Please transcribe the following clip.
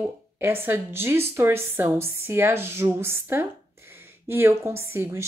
Essa distorção se ajusta e eu consigo.